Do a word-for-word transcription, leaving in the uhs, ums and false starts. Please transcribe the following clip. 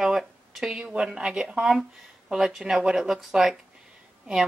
Show it to you when I get home. I'll let you know what it looks like and